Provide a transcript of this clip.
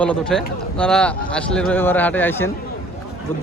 বলদ উঠে। আপনারা আসলে রবিবারে হাটে আসেন।